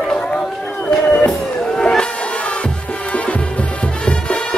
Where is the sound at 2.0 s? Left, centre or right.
Left.